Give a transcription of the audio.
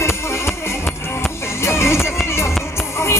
อยากรู้จักอยากรู้จัก